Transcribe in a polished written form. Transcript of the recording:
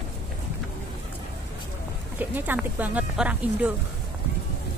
Adiknya cantik banget, orang Indo.